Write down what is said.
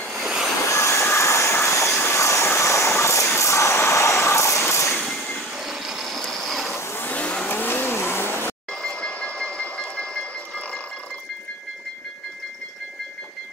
(no speech)